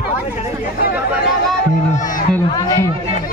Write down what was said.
Hello, hello, hello.